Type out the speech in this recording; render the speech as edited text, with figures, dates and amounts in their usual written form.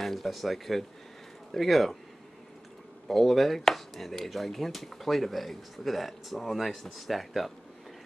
As best as I could. There we go. Bowl of eggs and a gigantic plate of eggs. Look at that. It's all nice and stacked up.